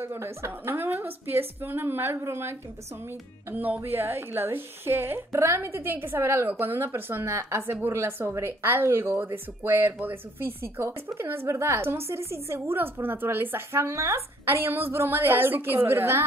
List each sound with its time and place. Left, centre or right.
0.0 s a woman's voice: right
3.5 s a woman's voice: right
5.7 s a woman's voice: right